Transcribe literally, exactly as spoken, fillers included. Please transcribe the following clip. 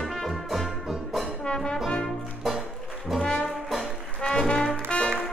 (no speech)